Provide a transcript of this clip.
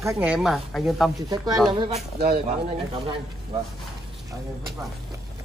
Khách nhà em mà, anh yên tâm. Thì khách quen là mới bắt. Rồi, cảm ơn anh. Cảm ơn anh. Vâng. Anh em vất vả.